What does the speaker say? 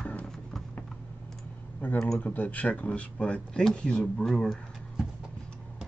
I got to look up that checklist, but I think he's a Brewer.